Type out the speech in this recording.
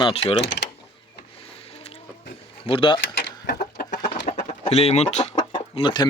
Atıyorum. Burada Plymouth. Bunda.